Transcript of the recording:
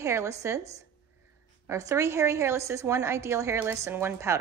Hairlesses, or 3 hairy hairlesses, 1 ideal hairless, and 1 powder.